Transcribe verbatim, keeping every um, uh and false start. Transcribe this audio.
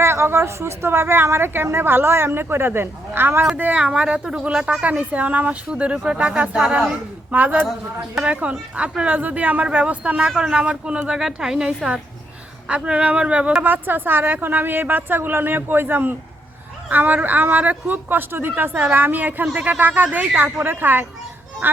অগর সুস্থভাবে আমারে কেমনে ভালো হয় এমনি করে দেন। আমার আমার এতটুকুলা টাকা নিছে, এখন আমার সুদের উপরে টাকা স্যার আমি মাঝে এখন আপনারা যদি আমার ব্যবস্থা না করেন আমার কোনো জায়গায় ঠাই নাই স্যার। আপনারা আমার ব্যবস্থা বাচ্চা স্যার, এখন আমি এই বাচ্চাগুলো নিয়ে কই যাবো? আমার আমার খুব কষ্ট দিতেছে আর আমি এখান থেকে টাকা দেই তারপরে খাই।